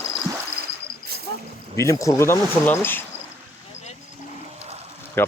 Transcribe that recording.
Bilim kurgudan mı fırlamış?